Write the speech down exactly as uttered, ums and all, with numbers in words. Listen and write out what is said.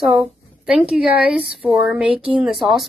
So, thank you guys for making this awesome.